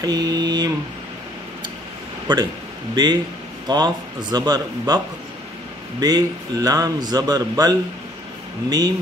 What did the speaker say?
रहीम। पढ़े। बे क़ाफ ज़बर बक, बे लाम ज़बर बल, मीम।